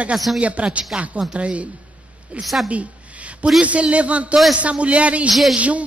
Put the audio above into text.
Congregação ia praticar contra ele. Ele sabia. Por isso ele levantou essa mulher em jejum.